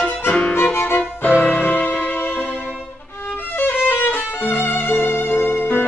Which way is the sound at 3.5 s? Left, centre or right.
Left.